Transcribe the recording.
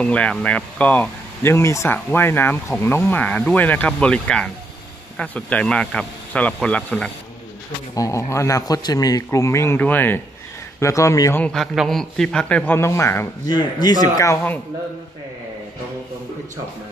โรงแรมนะครับ ก็ยังมีสระว่ายน้ำของน้องหมาด้วยนะครับ บริการ น่าสนใจมากครับสำหรับคนรักสุนัข อ๋ออนาคตจะมี grooming ด้วย แล้วก็มีห้องพักน้องที่พักได้พร้อมน้องหมา29ห้อง เริ่มตั้งแต่ตรง pet shop มา